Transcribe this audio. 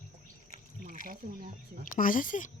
মাছ আছে মনে হচ্ছে। মাছ আছে?